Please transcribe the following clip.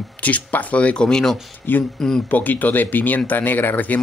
chispazo de comino y un poquito de pimienta negra recién.